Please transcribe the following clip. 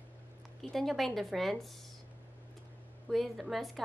Kita nyo ba yung difference? With mascara.